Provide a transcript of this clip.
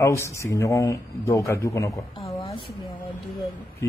Aw sigiɲɔgɔn dɔw ka du kɔnɔ quoi. Awɔ, an sigiɲɔgɔn du dɔ don.